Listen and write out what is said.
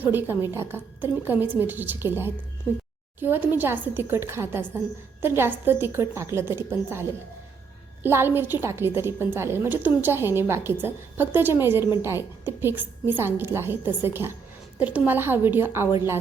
थोडी कमी टाका. तर मी कमीच मिरचीची केली आहेत. किंवा तुम्ही जास्त तिखट खात असाल तर जास्त तिखट टाकलं तरी पण चालेल, लाल मिरची टाकली तरी पण चालेल, म्हणजे तुमच्या ह्याने. बाकीचं फक्त जे मेजरमेंट आहे ते फिक्स मी सांगितलं आहे तसं घ्या. तर तुम्हाला हा व्हिडिओ आवडला.